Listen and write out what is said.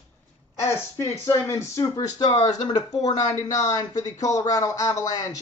SP Excitement Superstars, number to 499 for the Colorado Avalanche,